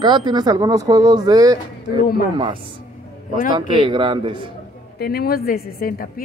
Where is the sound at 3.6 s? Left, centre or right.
Right.